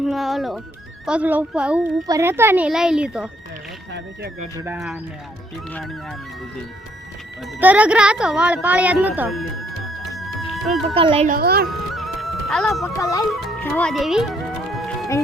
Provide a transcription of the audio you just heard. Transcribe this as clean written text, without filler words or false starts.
ઓલો કોથળો ઉપર ઉપર હતો ને એ લઈ લીધો. વરસાદ છે ગઢડા ને આ શીરવાણિયા ને બધી. તરગરા હતો, વાળ પાળિયા જ નતો. હું પકડ લઈ લો. હાલો, પકડ લઈ જવા દેવી.